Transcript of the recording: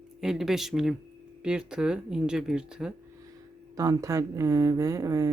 55 milim bir tığ, ince bir tığ dantel ve